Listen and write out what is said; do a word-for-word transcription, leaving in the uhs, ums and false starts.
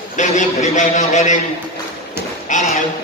No good. Rebound na kunin. Araw.